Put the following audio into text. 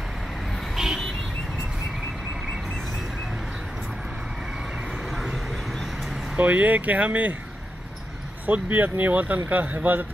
तो ये कि हमें ख़ुद भी अपनी वतन का हिफाजत।